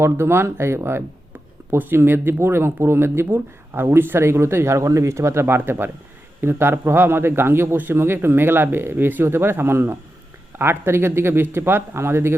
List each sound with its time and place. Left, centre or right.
0.0 s speech: right
1.8 s speech: right